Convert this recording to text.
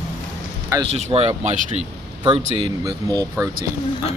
It's just right up my street. Protein with more protein.